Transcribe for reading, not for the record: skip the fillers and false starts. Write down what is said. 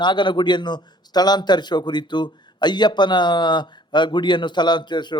ನಾಗನ ಗುಡಿಯನ್ನು ಸ್ಥಳಾಂತರಿಸುವ ಕುರಿತು, ಅಯ್ಯಪ್ಪನ ಗುಡಿಯನ್ನು ಸ್ಥಳಾಂತರಿಸುವ.